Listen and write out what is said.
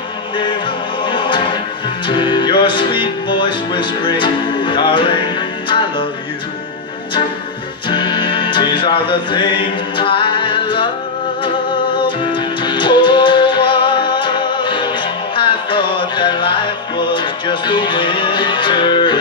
Rendezvous. Your sweet voice whispering, darling, I love you. These are the things I love. Oh, once I thought that life was just a winter.